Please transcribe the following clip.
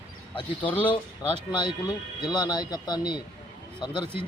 అతి త్వరలో రాష్ట్ర నాయకులు జిల్లా నాయకత్వాన్ని సందర్శించి.